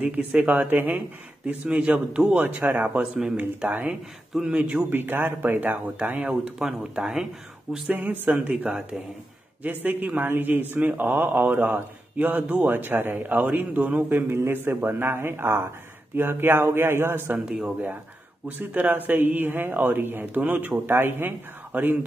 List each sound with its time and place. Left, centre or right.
0.0 s a man's voice: right
2.4 s a man's voice: right
3.9 s speech: centre
4.5 s a man's voice: right
4.7 s a man's voice: right
6.2 s speech: centre
7.9 s a man's voice: right
8.3 s a man's voice: centre
9.6 s a man's voice: right
12.7 s a man's voice: right
18.6 s a man's voice: right